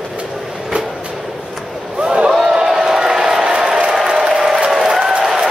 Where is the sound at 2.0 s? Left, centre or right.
Right.